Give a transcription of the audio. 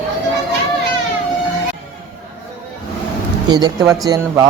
এই দেখতে পাচ্ছেন।